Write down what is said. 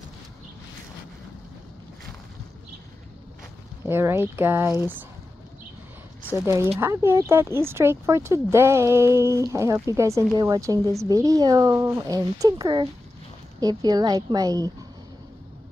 Alright guys, so there you have it. That is Drake for today. I hope you guys enjoy watching this video and tinker. If you like my